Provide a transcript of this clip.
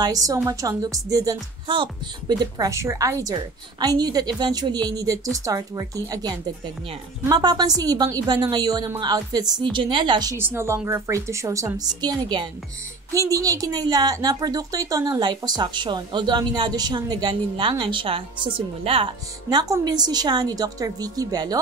So much on looks didn't help with the pressure either. I knew that eventually I needed to start working again, dagdag niya. Mapapansin ibang-iba na ngayon ang mga outfits ni Janella. She is no longer afraid to show some skin again. Hindi niya ikinaila na produkto ito ng liposuction, although aminado siyang nag-alinlangan siya sa simula. Nakumbinsi siya ni Dr. Vicky Belo.